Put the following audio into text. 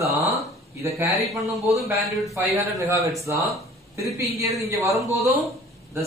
தான். இத கேரி பண்ணும் போதும் பேண்ட்விட்த் 500 மெகாஹெர்ட்ஸ் தான். திருப்பி இங்க இருந்து இங்க வரும்போதும்.